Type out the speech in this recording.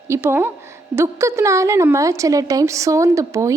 இப்போ துக்கத்தினால நம்ம சில டைம் சோர்ந்து போய்.